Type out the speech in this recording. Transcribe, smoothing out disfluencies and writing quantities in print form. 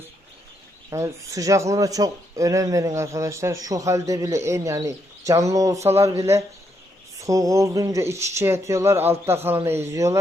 Yani sıcaklığına çok önem verin arkadaşlar. Şu halde bile yani canlı olsalar bile soğuk olduğunca iç içe yatıyorlar, altta kalanı eziyorlar.